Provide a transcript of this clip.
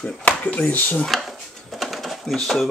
Get these servo.